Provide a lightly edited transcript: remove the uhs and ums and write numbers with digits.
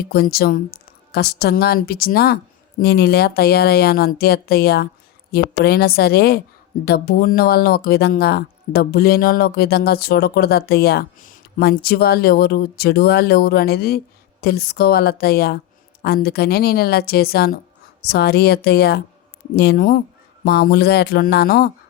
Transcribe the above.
కొంచెం కష్టంగా అనిపించినా నేను ఇలా తయారయ్యాను అంతే అత్తయ్య. ఎప్పుడైనా సరే డబ్బు ఉన్న వాళ్ళని ఒక విధంగా, డబ్బు లేని వాళ్ళని ఒక విధంగా చూడకూడదు అత్తయ్య. మంచి వాళ్ళు ఎవరు, చెడు వాళ్ళు ఎవరు అనేది తెలుసుకోవాలి అత్తయ్య. అందుకనే నేను ఇలా చేశాను. సారీ అత్తయ్య, నేను మామూలుగా ఎట్లున్నానో.